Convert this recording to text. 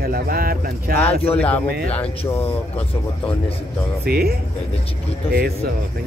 Lavar, planchar. Ah, yo lavo, plancho, coso botones y todo. ¿Sí? Desde chiquito. Eso.